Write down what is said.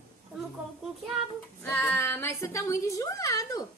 Eu não como com quiabo. Ah, mas você tá muito enjoado.